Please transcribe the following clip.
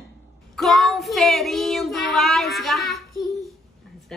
Conferindo as garrafinhas.